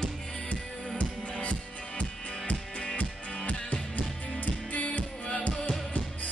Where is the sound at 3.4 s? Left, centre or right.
Left.